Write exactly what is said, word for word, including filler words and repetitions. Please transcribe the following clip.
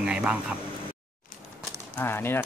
ไงบ้างครับ อ่านี่นะ